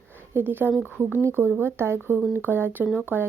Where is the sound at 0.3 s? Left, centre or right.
Right.